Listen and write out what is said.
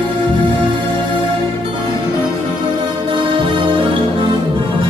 (no speech)